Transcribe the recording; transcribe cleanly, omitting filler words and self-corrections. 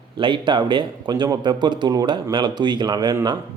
லைட்டாக அப்படியே கொஞ்சமாக பெப்பர் தூள் கூட மேலே தூவிக்கலாம் வேணும்னா.